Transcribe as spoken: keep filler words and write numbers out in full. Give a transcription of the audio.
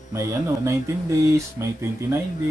May ano, nineteen days, may twenty-nine days.